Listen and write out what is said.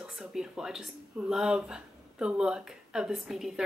So beautiful. I just love the look of this BT30.